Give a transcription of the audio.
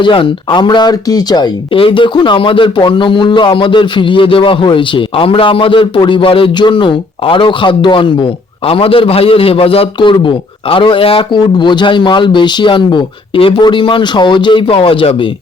যান, আমরা আর কি চাই? এই দেখুন, আমাদের পণ্যমূল্য আমাদের ফিরিয়ে দেওয়া হয়েছে। আমরা আমাদের পরিবারের জন্য আরও খাদ্য আনবো, আমাদের ভাইয়ের হেফাজত করব, আরও এক উট বোঝাই মাল বেশি আনবো। এ পরিমাণ সহজেই পাওয়া যাবে।